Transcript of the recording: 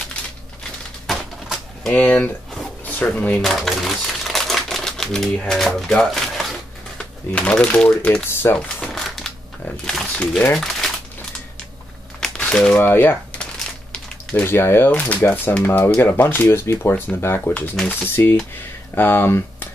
And certainly not least, we have got the motherboard itself, as you can see there. So yeah, there's the I/O. We've got a bunch of USB ports in the back, which is nice to see.